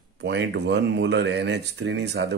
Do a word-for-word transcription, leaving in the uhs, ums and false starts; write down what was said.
Point one molar N H થ્રીની સાથે.